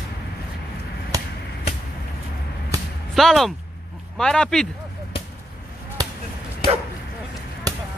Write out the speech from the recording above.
Slalom! Mai rapid!